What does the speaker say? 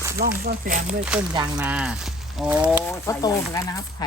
ร่องก็แซมด้วยต้นยางนา โอ้ ก็โตเหมือนกันนะครับ